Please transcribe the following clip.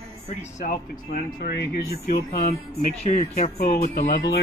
Pretty self-explanatory. Here's your fuel pump. Make sure you're careful with the leveler.